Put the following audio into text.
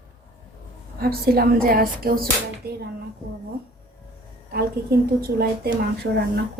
ভাবছিলাম যে আজকেও চুলাইতেই রান্না করব। কালকে কিন্তু চুলাইতে মাংস রান্না।